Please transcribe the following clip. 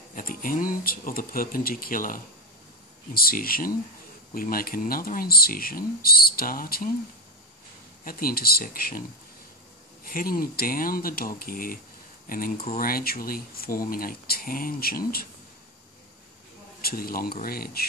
At the end of the perpendicular incision, we make another incision starting at the intersection, heading down the dog ear, and then gradually forming a tangent to the longer edge.